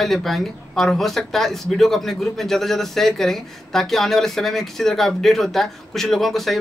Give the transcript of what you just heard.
ले पाएंगे। और हो सकता है इस वीडियो को अपने ग्रुप में ज़्यादा से ज़्यादा शेयर करेंगे ताकि आने वाले समय में किसी तरह का अपडेट होता है कुछ लोगों को सही।